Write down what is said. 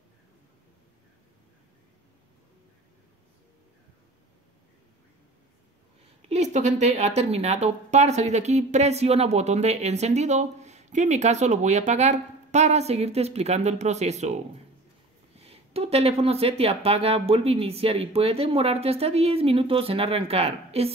Listo, gente, ha terminado. Para salir de aquí, presiona botón de encendido. Yo en mi caso lo voy a apagar para seguirte explicando el proceso. Tu teléfono se te apaga, vuelve a iniciar y puede demorarte hasta 10 minutos en arrancar. Es